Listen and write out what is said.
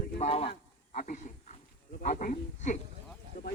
बावा अभिषेक, अभिषेक.